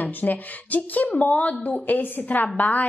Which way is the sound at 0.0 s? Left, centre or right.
Left.